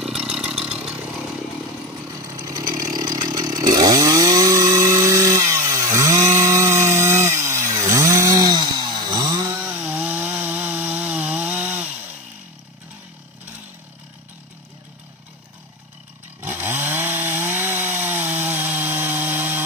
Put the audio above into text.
(no speech)